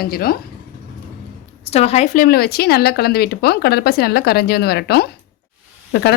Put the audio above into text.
கரைஞ்சிரும். Stove high ஃப்ளேமில் வச்சு நல்லா கலந்து விட்டுப்போம். கடலைப்பாசி நல்லா கரைஞ்சி வந்து வரட்டும். இப்போ கடலை